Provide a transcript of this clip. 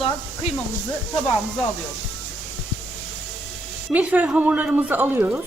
Kıymamızı tabağımıza alıyoruz. Milföy hamurlarımızı alıyoruz.